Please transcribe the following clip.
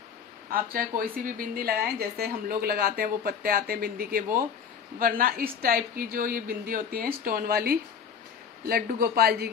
आप चाहे कोई सी भी बिंदी लगाएं, जैसे हम लोग लगाते हैं वो पत्ते आते हैं बिंदी के वो, वरना इस टाइप की जो ये बिंदी होती है स्टोन वाली लड्डू गोपाल जी।